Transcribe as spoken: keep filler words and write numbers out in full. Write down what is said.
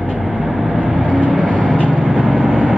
(no speech)